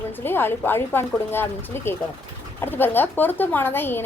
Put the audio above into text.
அப்படின்னு சொல்லி அழிப்பான் கொடுங்க அப்படின்னு சொல்லி கேட்கணும். அடுத்து பாருங்க, பொருத்தமானதான்.